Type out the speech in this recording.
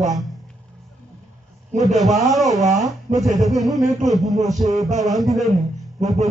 Wa mo dẹ̀ wá rọ̀ wá, mo tiẹ̀ jẹ́ pé inú mi dùn bí mo ṣe bá wa ń bí lẹ́nu gbogbo.